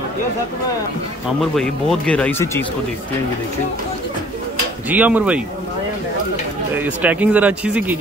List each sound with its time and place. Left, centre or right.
1.5 s speech: centre
4.8 s speech: centre
6.7 s speech: centre